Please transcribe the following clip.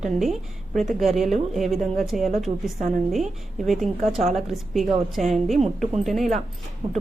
అండి. ఇప్పుడైతే గరియలు ఏ విధంగా చేయాలో చూపిస్తానండి. ఇవైతే ఇంకా చాలా క్రిస్పీగా వచ్చాయండి. ముట్టుకుంటేనే ఇలా.